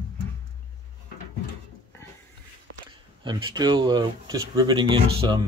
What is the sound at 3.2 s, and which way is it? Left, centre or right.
Speech, centre.